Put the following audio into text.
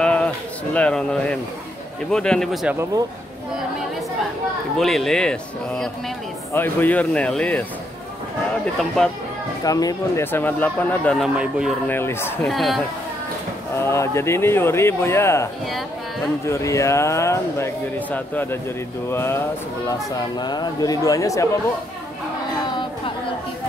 Bismillahirrahmanirrahim. Ibu dengan ibu siapa, Bu? Bu Yurnelis, Pak. Ibu Lilis. Bu Yurnelis. Oh, Ibu Yurnelis. Oh, di tempat kami pun di SMA 8 ada nama Ibu Yurnelis. Jadi ini Yuri, Bu ya? Iya, Pak. Penjurian, baik juri 1 ada juri 2 sebelah sana. Juri 2-nya siapa, Bu? Pak Zulkifli.